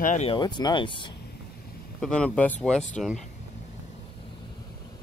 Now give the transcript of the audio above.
Patio, it's nice. But then a Best Western.